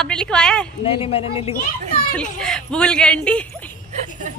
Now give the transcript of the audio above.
आपने लिखवाया है? नहीं, मैंने नहीं लिखवाया। भूल गए आंटी।